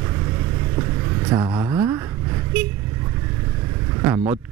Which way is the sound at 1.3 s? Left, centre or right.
Centre.